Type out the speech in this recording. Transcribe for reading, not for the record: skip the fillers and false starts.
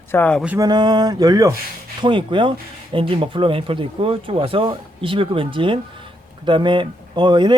자, 보시면은 연료 통이 있고요. 엔진 머플러 매니폴드 있고 쭉 와서 21급 엔진, 그 다음에 얘네.